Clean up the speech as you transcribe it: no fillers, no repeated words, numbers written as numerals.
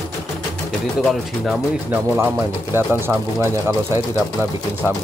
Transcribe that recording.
Jadi itu kalau dinamo, ini dinamo lama ini, kelihatan sambungannya. Kalau saya tidak pernah bikin sambungan.